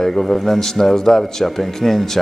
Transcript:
jego wewnętrzne rozdarcia, pęknięcia.